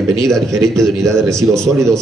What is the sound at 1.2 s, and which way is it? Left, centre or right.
Speech, centre.